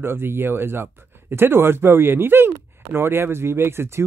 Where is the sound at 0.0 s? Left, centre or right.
Right.